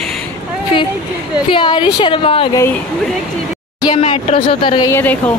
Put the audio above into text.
फिर प्यारी शर्मा आ गई। ये मेट्रो से उतर गई है देखो।